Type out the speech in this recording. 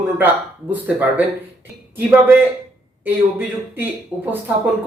সম্পূর্ণটা বুঝতে পারবেন ঠিক কিভাবে এই অভিযোগটি উপস্থাপন।